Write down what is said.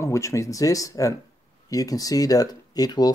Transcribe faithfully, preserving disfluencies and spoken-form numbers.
which means this, and you can see that it will